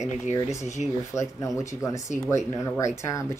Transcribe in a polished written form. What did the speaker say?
Energy, or this is you reflecting on what you're going to see, waiting on the right time. But